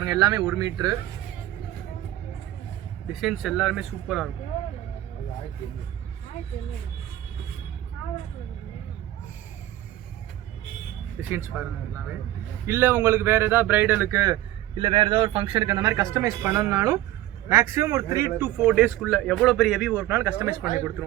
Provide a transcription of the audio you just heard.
எல்லாமே 1 metre. Designs எல்லாருமே சூப்பராக இருக்கும். டிசைன்ஸ் பாருங்க எல்லாமே. இல்லை உங்களுக்கு வேறு ஏதாவது ப்ரைடலுக்கு இல்லை வேறு ஏதாவது ஒரு ஃபங்க்ஷனுக்கு அந்த மாதிரி கஸ்டமைஸ் பண்ணணும்னாலும் மேக்ஸிமம் ஒரு 3 to 4 டேஸ்க்குள்ளே எவ்வளோ பெரிய ஹெவி ஒர்க்னாலும் கஸ்டமைஸ் பண்ணி கொடுத்துருவோம்.